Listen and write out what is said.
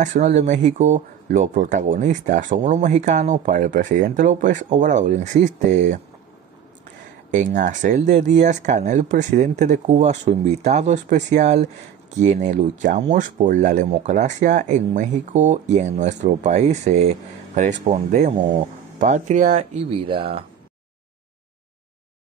Nacional de México, los protagonistas somos los mexicanos. Para el presidente López Obrador insiste en hacer de Díaz-Canel, presidente de Cuba, su invitado especial. Quienes luchamos por la democracia en México y en nuestro país, respondemos patria y vida.